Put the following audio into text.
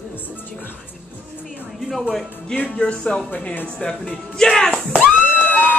You know what? Give yourself a hand, Stephanie. Yes!